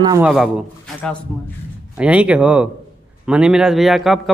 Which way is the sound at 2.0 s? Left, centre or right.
Centre.